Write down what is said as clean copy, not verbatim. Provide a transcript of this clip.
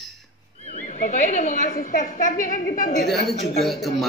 Bapaknya udah mau ngasih step-stepnya kan kita. Tidak ada juga.